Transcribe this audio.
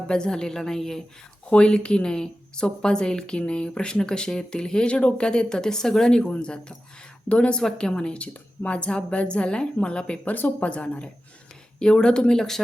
अभ्यास झालेला नाही आहे, होईल की नाही, सोप्पा जाईल की नाही, प्रश्न कसे येतील, हे जे डोक्यात येतं ते सगळं निघून जातं. दोनच वाक्य म्हणायची, माझा अभ्यास झाला आहे, मला पेपर सोपा जाणार आहे. एवढं तुम्ही लक्षात.